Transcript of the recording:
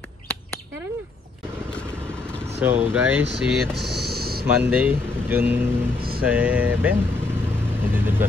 Tara na. So guys, it's Monday, June 7. Nideliver.